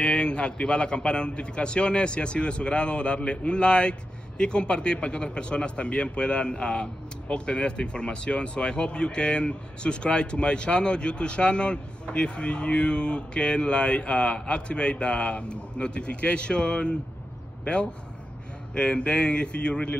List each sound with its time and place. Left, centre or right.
0.0 s a man's voice: left
18.8 s a man's voice: left